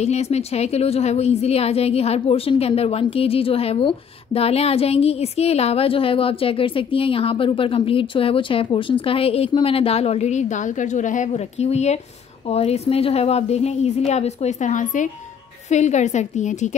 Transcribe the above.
देख लें इसमें 6 किलो जो है वो ईजिली आ जाएगी। हर पोर्शन के अंदर 1 kg जो है वो दालें आ जाएंगी। इसके अलावा जो है वो आप चेक कर सकती हैं यहाँ पर ऊपर कंप्लीट जो है वो 6 पोर्शंस का है। एक में मैंने दाल ऑलरेडी डाल कर जो है वो रखी हुई है और इसमें जो है वो आप देख लें ईजिली आप इसको इस तरह से फिल कर सकती हैं, ठीक है।